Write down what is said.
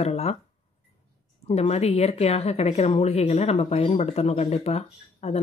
வரலாம். இந்த மாதிரி இயற்கையாக கிடைக்கிற மூலிகைகளை நம்ம பயன்படுத்தணும் கண்டிப்பாக. அதை.